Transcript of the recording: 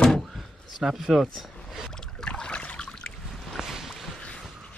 Snapper fillets.